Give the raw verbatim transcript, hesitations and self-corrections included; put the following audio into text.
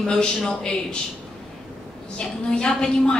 Emotional age. Я- но я понимаю,